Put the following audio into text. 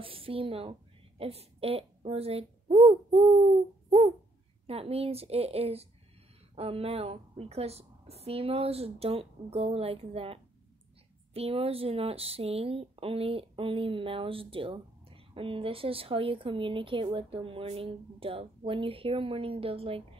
Female. If it was like woo woo woo, that means it is a male, because females don't go like that. Females do not sing, only males do. And this is how you communicate with the mourning dove. When you hear a mourning dove like